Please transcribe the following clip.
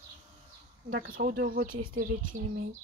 Dacă se aude o voce, este vecinii mei.